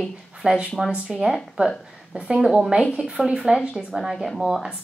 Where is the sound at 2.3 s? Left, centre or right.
Centre.